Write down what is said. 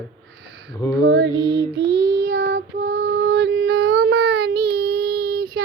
ভরি দিয়া পূর্ণ।